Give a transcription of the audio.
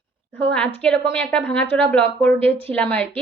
তো আজকে এরকমই একটা ভাঙাচোরা ব্লগ করেছিলাম আর কি।